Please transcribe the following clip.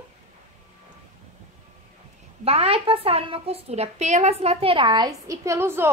Vai passar uma costura pelas laterais e pelos